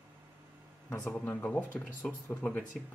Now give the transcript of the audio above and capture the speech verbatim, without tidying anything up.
На заводной головке присутствует логотип.